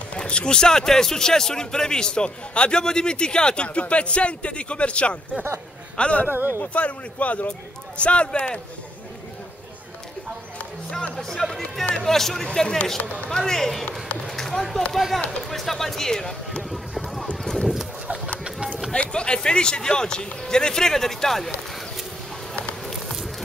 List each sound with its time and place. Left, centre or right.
0.2 s a man's voice: left
6.2 s speech: right
6.7 s a man's voice: left
11.1 s speech: centre
17.4 s a sound: centre
18.0 s a sound: right
18.9 s a man's voice: left; by 21.5 s centre